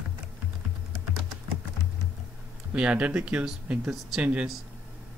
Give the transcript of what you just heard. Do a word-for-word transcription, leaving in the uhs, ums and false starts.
We added the queues, make the changes.